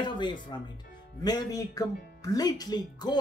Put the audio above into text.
Away from it. May we completely go.